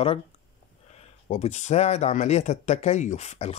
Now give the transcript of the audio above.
وبتساعد عملية التكيف.